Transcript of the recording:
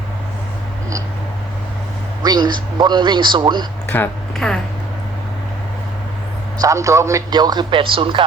วิ่งบนวิ่ง0 ครับ ค่ะ สามตัวเม็ดเดียวคือ809